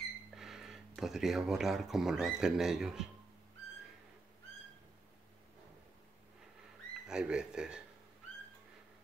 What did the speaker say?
Podría volar como lo hacen ellos. Hay veces.